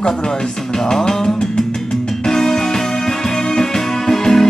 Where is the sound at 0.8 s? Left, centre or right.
Left.